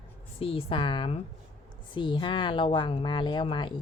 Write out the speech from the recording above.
43 45 ระวังมาแล้วมาอีก